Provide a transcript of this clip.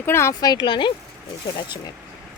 కూడా ఆఫ్ వైట్లోనే ఇది చూడొచ్చు మీరు.